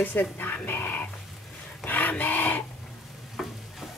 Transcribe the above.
I said, nami, nami.